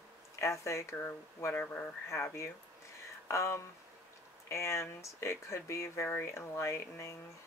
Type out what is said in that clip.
ethic or whatever have you. And it could be very enlightening.